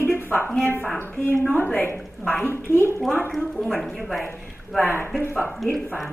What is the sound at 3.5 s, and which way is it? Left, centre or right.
Speech, centre.